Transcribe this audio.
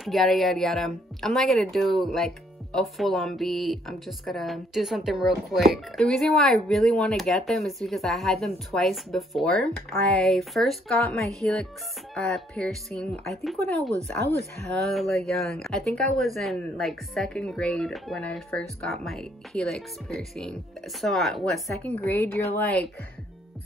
Yada yada yada. I'm not gonna do like a full-on beat. I'm just gonna do something real quick. The reason why I really want to get them is because I had them twice before. I first got my helix piercing, I think when I was hella young. I think I was in like second grade when I first got my helix piercing. So what, second grade, you're like